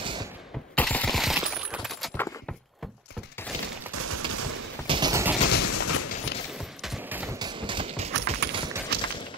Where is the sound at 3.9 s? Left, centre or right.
Right.